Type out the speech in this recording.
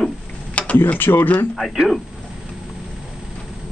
You have children? I do.